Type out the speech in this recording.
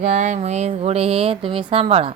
गाय, म्हैस, घोडे हे तुम्ही सांभाळा.